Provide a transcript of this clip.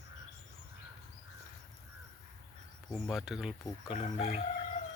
പൂമ്പാറ്റകൾ, പൂക്കളുണ്ട്.